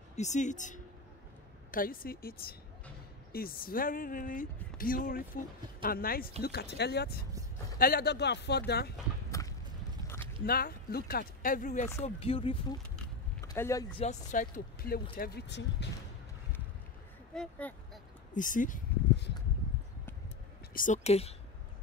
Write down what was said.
You see it? Can you see it? It's very, really beautiful and nice. Look at Elliot. Elliot, don't go and fall down. Now look at everywhere, so beautiful. Elliot just try to play with everything. You see? It's okay.